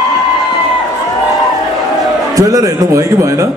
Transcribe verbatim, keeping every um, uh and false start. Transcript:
Trailer हेर्नुभयो कि भएन?